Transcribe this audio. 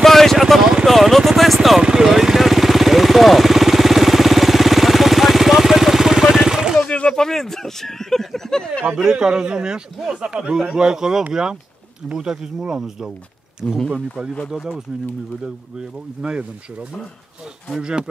Bałeś, a tam, no to jest to, kurwa. To jest to. A łapę to kurwa nie, to nie zapamiętasz. Fabryka, rozumiesz? Była ekologia, był taki zmulony z dołu. Kumpel mi paliwa dodał, zmienił mi wydech, wyjebał i na jeden przerobił. No i wziąłem.